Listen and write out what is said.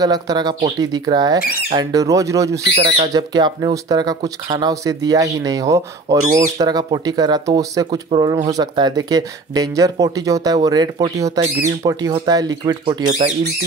अलग तरह का पोटी दिख रहा है एंड रोज़ रोज़ उसी तरह का, जबकि आपने उस तरह का कुछ खाना उसे दिया ही नहीं हो और वो उस तरह का पोटी कर रहा, तो उससे कुछ प्रॉब्लम हो सकता है। देखिए डेंजर पोटी जो होता है वो रेड पोटी होता है, ग्रीन पोटी होता है, लिक्विड पोटी होता है। इन